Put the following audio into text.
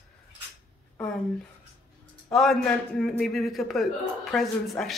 Oh, and then maybe we could put presents actually.